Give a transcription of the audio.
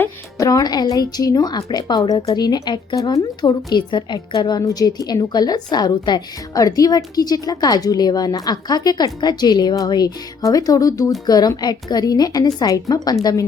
ત્રણ એલાયચીનો આપણે પાવડર કરીને એડ કરવાનું, થોડું કેસર એડ કરવાનું, જેથી એનું કલર સારું થાય. અડધી વાટકી જેટલા કાજુ લેવાના, આખા કે કટકા જે લેવા હોય. હવે થોડું દૂધ ગરમ એડ કરીને એને સાઈડમાં 15 મિનિટ.